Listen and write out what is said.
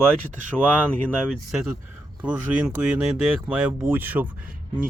Бачите, шланги, навіть все тут пружинкою не йде, як має бути, щоб ні.